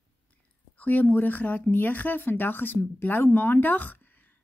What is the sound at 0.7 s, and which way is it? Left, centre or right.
Speech, left.